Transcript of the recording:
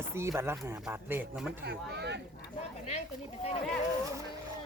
4 บาทละ5 บาทเลขนะมันถูก